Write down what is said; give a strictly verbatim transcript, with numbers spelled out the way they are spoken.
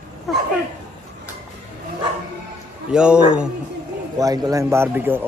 Yo, kuhain ko lang yung barbecue.